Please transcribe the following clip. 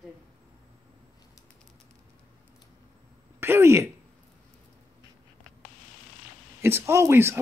Period. It's always, I